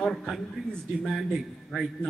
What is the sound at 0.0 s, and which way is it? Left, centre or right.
Speech, centre.